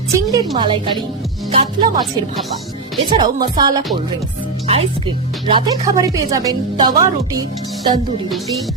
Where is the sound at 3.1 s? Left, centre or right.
Centre.